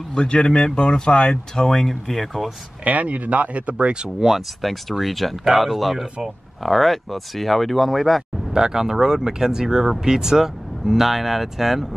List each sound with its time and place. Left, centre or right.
0.1 s speech: left; by 2.5 s centre
2.8 s speech: right
4.3 s speech: centre
8.5 s speech: centre